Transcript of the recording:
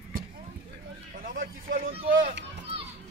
Pas normal qu'il soit loin de toi.